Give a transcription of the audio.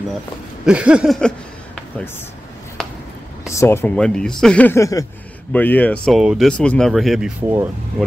That. Like sauce from Wendy's. But yeah, so this was never here before.